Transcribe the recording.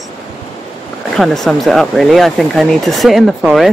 That kind of sums it up really. I think I need to sit in the forest.